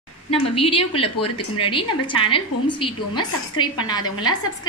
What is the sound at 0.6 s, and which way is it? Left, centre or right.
A woman's voice, centre.